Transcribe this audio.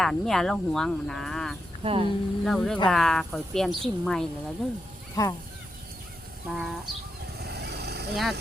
านเมียเราหวงนะ ค่ะ เราเลยว่าข่อยเปลี่ยนซิมใหม่แล้วล่ะเด้อ ค่ะ ว่า พญา